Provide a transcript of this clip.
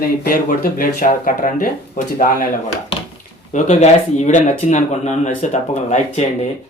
పేరు కొడితే blade cutter అంటే వచ్చింది ఆన్లైన్లో కూడా. ఓకే గాయస్, ఈ వీడియో నచ్చింది అనుకుంటున్నాను. నచ్చితే తప్పకుండా లైక్ చేయండి.